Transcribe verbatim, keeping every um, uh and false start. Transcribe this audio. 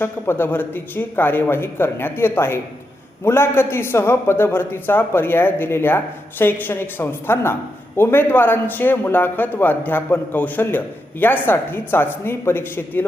पदभरतीची कार्यवाही करण्यात येत आहे. मुलाखतीसह पदभरतीचा पर्याय दिलेल्या शैक्षणिक संस्थांना उमेदवारांचे मुलाखत व अध्यापन कौशल्य यासाठी चाचणी परीक्षेतील.